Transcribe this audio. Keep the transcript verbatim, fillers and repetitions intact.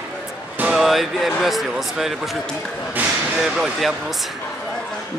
Og løsrive oss for på slutten. Det blir alltid jevnt med oss.